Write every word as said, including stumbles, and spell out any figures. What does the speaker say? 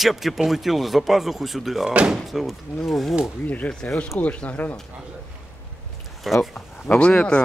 Щепки полетіли за пазуху сюди, а це от. Ну, во, він же це, осколочна граната. А, а вы это.